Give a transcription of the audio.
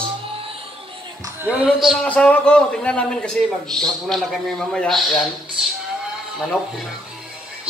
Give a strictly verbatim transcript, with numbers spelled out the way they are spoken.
Yung luto ng asawa ko, tingnan namin kasi maghapunan na kami mamaya. Yan. Manok.